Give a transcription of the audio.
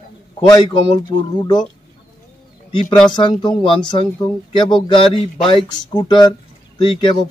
Khowai Kamalpur route o Tiprasa wngthung, wansa wngthung, kebo gari, bike, scooter tei kebo.